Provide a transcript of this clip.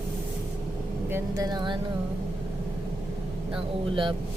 Ang ganda ng ano, ng ulap.